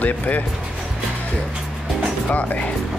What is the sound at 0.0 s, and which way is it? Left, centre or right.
Speech, left.